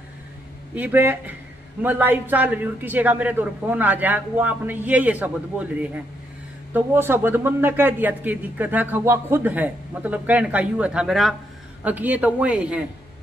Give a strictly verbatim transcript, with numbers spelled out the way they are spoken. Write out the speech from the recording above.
इबे मैं लाइव चल रही हूँ, किसी का मेरे दौर फोन आ जाए वो आपने ये ये शब्द बोल रहे हैं, तो वो शब्द मन ने कह दिया कि दिक्कत है, वह खुद है, मतलब कहने का यू था मेरा कि ये तो वो ही है।